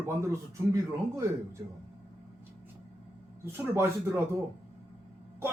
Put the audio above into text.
만들어서 준비를 한 거예요, 제가. 술을 마시더라도.